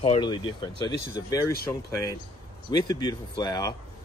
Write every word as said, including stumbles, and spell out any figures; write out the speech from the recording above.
Totally different. So this is a very strong plant with a beautiful flower.